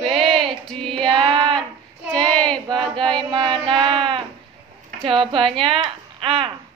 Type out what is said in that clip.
B. Dian. C. Bagaimana? Jawabannya A.